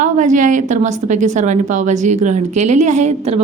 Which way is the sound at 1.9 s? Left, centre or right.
Right.